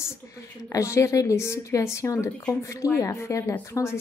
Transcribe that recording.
À gérer les situations de conflit et à faire la transition.